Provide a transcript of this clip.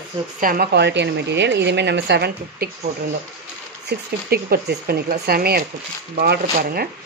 செம குவாலிட்டியான மெட்டீரியல். இதுவுமே நம்ம 750க்கு போட்டிருந்தோம். 650க்கு பர்ச்சேஸ் பண்ணிக்கலாம். செமையாக இருக்கும். பார்டர் பாருங்கள்.